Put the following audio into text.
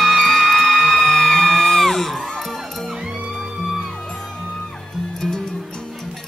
Ay.